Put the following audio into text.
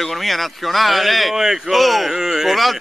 L'economia nazionale. Ecco, ecco. Oh, con l'altro.